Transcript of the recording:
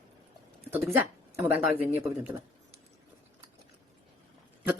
Tadı güzel. Ama ben daha güzelini yapabilirim tabii.